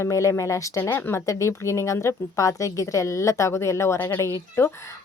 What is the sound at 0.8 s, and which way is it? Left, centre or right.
Speech, left.